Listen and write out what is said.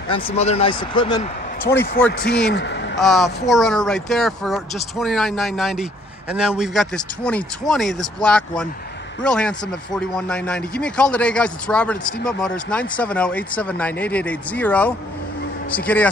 And some other nice equipment. 2014 4Runner right there for just $29,990. And then we've got this 2020, this black one, real handsome at $41,990. Give me a call today, guys. It's Robert at Steamboat Motors, 970-879-8880. Si quiere.